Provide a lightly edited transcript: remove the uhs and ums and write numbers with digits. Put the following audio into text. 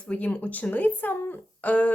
Своїм ученицям.